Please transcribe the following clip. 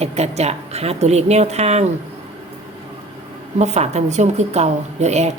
แอดก็จะหาตัวเลขแนวทาง มาฝากท่านผู้ชมคือเก่า เดี๋ยวแอด